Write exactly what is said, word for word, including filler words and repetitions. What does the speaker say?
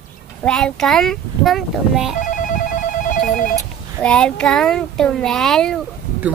Welcome to my welcome to Mel.